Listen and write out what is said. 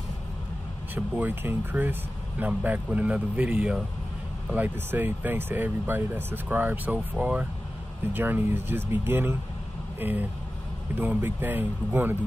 It's your boy King Chris, and I'm back with another video. I'd like to say thanks to everybody that subscribed so far. The journey is just beginning, and we're doing big things. We're going to do